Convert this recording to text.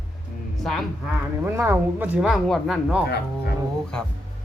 35เนี่ยมันมามันสิมางวดนั่นเนาะ ครับ โอ้ครับ